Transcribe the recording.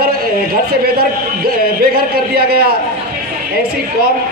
घर से बेघर कर दिया गया। ऐसी कौम।